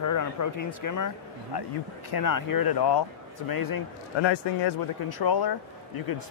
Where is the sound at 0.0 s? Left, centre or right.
Left.